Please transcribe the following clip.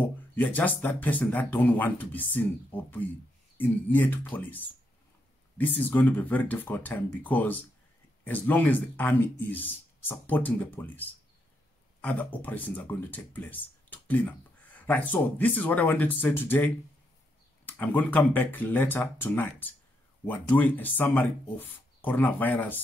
You're just that person that don't want to be seen or be in near to police. This is going to be a very difficult time because as long as the army is supporting the police, other operations are going to take place to clean up. Right, so this is what I wanted to say today. I'm going to come back later tonight. We're doing a summary of coronavirus.